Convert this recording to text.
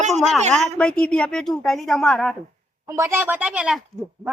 મારા હાથમાંથી બે બે ચૂંટાઈ લીધા મારા હાથ. બતાય બતાય પેલા.